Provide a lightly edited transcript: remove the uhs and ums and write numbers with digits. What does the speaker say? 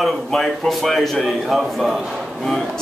Of my profile, I usually have.